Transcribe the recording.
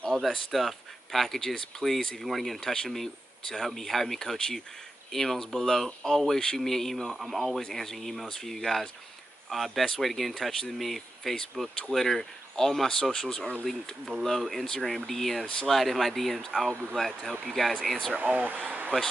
All that stuff, packages. Please, if you want to get in touch with me to help me, have me coach you, emails below. Always shoot me an email. I'm always answering emails for you guys. Best way to get in touch with me, Facebook, Twitter. All my socials are linked below. Instagram DM, slide in my DMs. I'll be glad to help you guys answer all questions.